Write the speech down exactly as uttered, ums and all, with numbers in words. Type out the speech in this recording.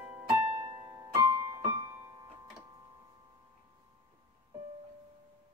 (no speech)